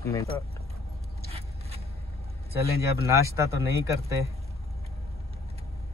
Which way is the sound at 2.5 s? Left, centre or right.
Right.